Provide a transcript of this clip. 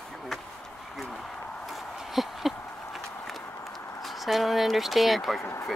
She said, I don't understand. See if I can.